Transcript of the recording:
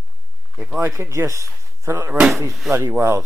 If I can just fill up the rest of these bloody wells.